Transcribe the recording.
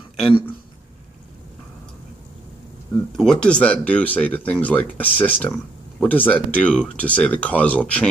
And what does that do, say, to things like a system? What does that do to, say, the causal chain?